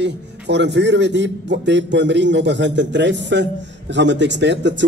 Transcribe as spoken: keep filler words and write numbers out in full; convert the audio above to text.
Vor dem Feuerwehrdepot im Ring oben könnten treffen. Da kann man die Experten zu.